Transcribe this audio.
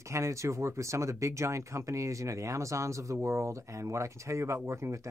Candidates who have worked with some of the big giant companies, you know, the Amazons of the world, and what I can tell you about working with them.